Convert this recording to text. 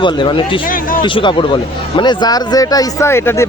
বলে, মানে টিস্যু কাপড় বলে, মানে যার যেটা ইচ্ছা এটা দিয়ে।